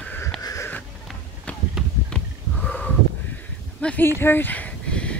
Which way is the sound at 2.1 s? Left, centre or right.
Centre.